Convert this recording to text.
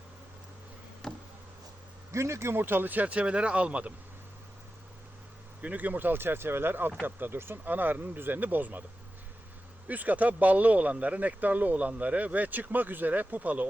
Günlük yumurtalı çerçeveleri almadım. Günlük yumurtalı çerçeveler alt katta dursun. Ana arının düzenini bozmadım. Üst kata ballı olanları, nektarlı olanları ve çıkmak üzere pupalı.